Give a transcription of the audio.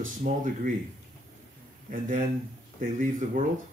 A small degree, and then they leave the world.